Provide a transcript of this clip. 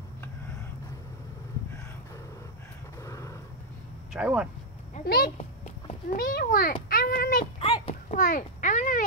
Try one. Make me one. I want to make one. I want to